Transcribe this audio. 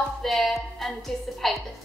There and dissipate the